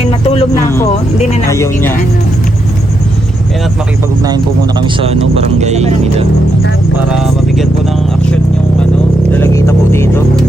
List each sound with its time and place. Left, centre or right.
0.1 s a sound: centre
1.2 s speech: centre
1.5 s speech: centre
4.8 s speech: centre
7.1 s vehicle: centre
9.3 s speech: centre